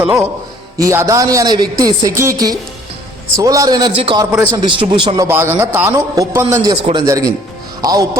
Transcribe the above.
ఈ అదానీ అనే వ్యక్తి సెకీకి solar energy corporation డిస్ట్రిబ్యూషన్లో భాగంగా తాను ఒప్పందం చేసుకోవడం జరిగింది. ఆ